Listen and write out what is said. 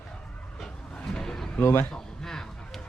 รู้ไหม 25ครับ